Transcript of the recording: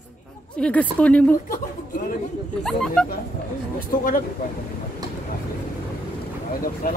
Sige, gasto nimo. Gusto ka na.